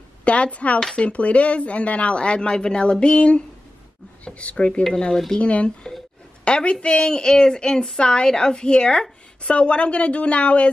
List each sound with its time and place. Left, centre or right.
0.2 s a woman's voice: left
5.1 s speech: centre
5.4 s a woman's voice: left
7.0 s a woman's voice: left